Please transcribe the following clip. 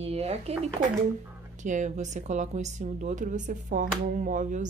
E é aquele comum, que é você coloca um em cima do outro e você forma um móvel.